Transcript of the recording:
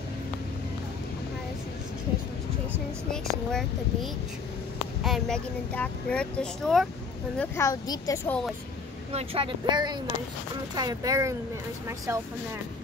Hi, this is Chasing Snakes, and we're at the beach. And Megan and Doc, they're at the store. And look how deep this hole is. I'm gonna try to bury myself in there.